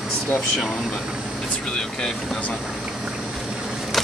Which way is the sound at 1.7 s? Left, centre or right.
Centre.